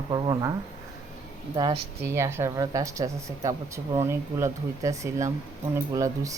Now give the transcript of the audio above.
করবো না। আসছি, আসার পর কাজ টাজ আছে, কাপড় চোপড় অনেকগুলো ধুইতেছিলাম, অনেকগুলা ধুইছি।